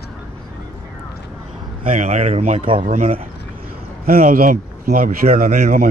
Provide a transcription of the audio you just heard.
Hang on, I gotta go to my car for a minute. And I was on live with Sharon, I didn't know my